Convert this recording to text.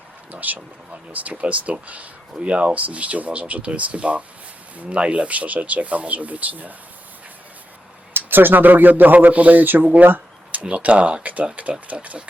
Nasion normalnie ostropestu. Ja osobiście uważam, że to jest chyba najlepsza rzecz, jaka może być, nie? Coś na drogi oddechowe podajecie w ogóle? No tak.